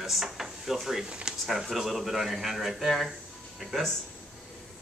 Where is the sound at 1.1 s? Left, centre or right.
Centre.